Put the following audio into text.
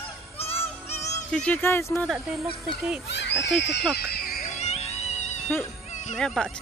Did you guys know that they lock the gates at 8 o'clock? They're about to